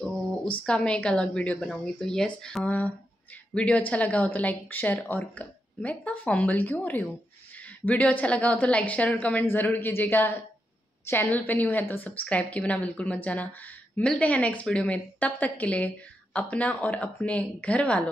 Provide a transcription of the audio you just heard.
तो उसका मैं एक अलग वीडियो बनाऊंगी। तो येस, वीडियो अच्छा लगा हो तो लाइक शेयर और मैं इतना फंबल क्यों हो रही हूँ? वीडियो अच्छा लगा हो तो लाइक शेयर और कमेंट ज़रूर कीजिएगा। चैनल पे न्यू है तो सब्सक्राइब किए बिना बिल्कुल मत जाना। मिलते हैं नेक्स्ट वीडियो में, तब तक के लिए अपना और अपने घर वालों।